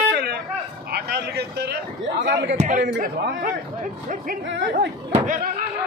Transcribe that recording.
ఆ కార్లకు ఎత్తారు. ఆ కార్లకు ఎత్తారు మీరు అసలు?